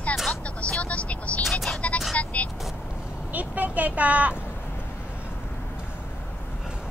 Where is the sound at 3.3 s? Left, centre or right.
Right.